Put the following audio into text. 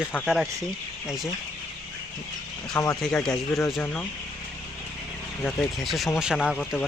ফাঁকা রাখছি, এই যে খামার থেকে গ্যাস বেরোর জন্য, যাতে গ্যাসের সমস্যা না করতে পারে।